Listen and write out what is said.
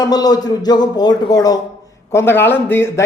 క్రమంలో వచ్చిన ఉద్యోగం పోగొట్టుకోవడం, కొంతకాలం.